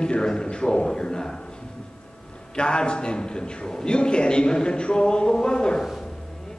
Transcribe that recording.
You're in control, but you're not. God's in control. You can't even control the weather.